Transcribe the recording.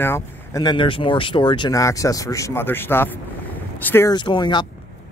Now, and then there's more storage and access for some other stuff. Stairs going up.